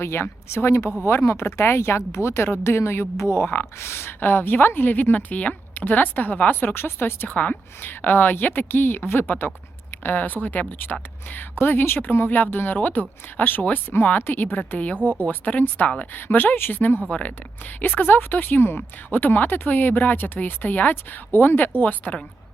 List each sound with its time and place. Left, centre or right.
0.0 s a woman's voice: left
14.9 s a woman's voice: right
15.2 s a woman's voice: left
17.1 s speech: left
17.7 s a woman's voice: left